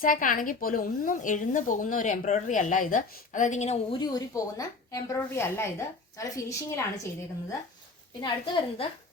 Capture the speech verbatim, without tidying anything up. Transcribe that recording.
ആണെങ്കിൽ പോലും ഒന്നും എഴുന്നു പോകുന്ന ഒരു എംബ്രോയിഡറി അല്ല ഇത്. അതായത് ഇങ്ങനെ ഊരി ഊരി പോകുന്ന എംബ്രോയിഡറി അല്ല ഇത്. നല്ല ഫിനിഷിങ്ങിലാണ് ചെയ്തേക്കുന്നത്. പിന്നെ അടുത്ത് വരുന്നത്.